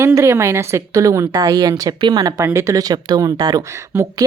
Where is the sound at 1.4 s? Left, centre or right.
Right.